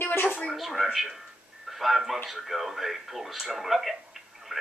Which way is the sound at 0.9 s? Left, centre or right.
Centre.